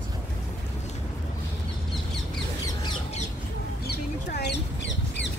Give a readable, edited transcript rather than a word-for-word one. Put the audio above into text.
You being trained?